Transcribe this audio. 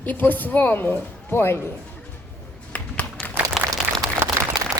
І по свому полі.